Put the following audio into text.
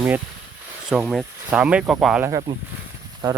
เมตร2 เมตร3 เมตรกว่าๆแล้วครับนี่